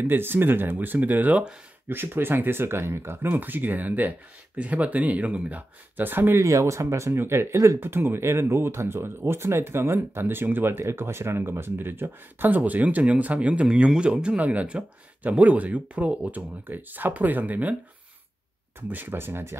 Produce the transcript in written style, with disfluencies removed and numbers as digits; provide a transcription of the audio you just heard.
근데 스며들잖아요. 물이 스며들어서 60% 이상이 됐을 거 아닙니까? 그러면 부식이 되는데, 그래서 해봤더니 이런 겁니다. 자, 312하고 3836L, L을 붙은 거면 L은 로우 탄소, 오스테나이트 강은 반드시 용접할 때 L급 하시라는 거 말씀드렸죠. 탄소 보세요. 0.03, 0.009죠. 엄청나게 낮죠. 자, 모래 보세요. 6%, 5.5. 그러니까 4% 이상 되면 틈부식이 발생하지.